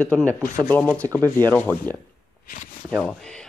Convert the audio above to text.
To nepůsobilo moc jakoby věrohodně. Jo.